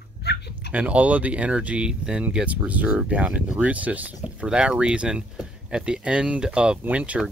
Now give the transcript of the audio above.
And all of the energy then gets reserved down in the root system. For that reason, at the end of winter,